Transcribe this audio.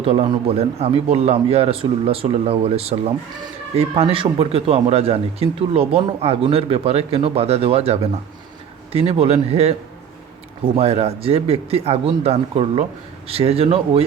তাআলা বলেন, আমি বললাম, ইয়া রাসূলুল্লাহ সাল্লাল্লাহু আলাইহি সাল্লাম, এই পানি সম্পর্কে তো আমরা জানি, কিন্তু লবণ ও আগুনের ব্যাপারে কেন বাধা দেওয়া যাবে না? তিনি বলেন, হে হুমায়রা, যে ব্যক্তি আগুন দান করল সে যেন ওই